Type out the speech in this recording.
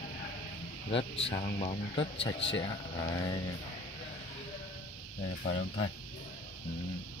Rất sáng bóng, rất sạch sẽ. Đấy. Đây là phần âm thanh.